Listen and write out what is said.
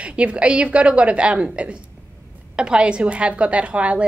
You've got a lot of players who have got that higher level.